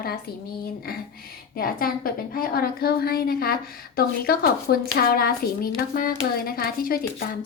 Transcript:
ราศีมีนอ่ะเดี๋ยวอาจารย์เปิดเป็นไพ่ Oracle ให้นะคะ ตรงนี้ก็ขอบคุณชาวราศีมีนมากๆเลยนะคะ ที่ช่วยติดตาม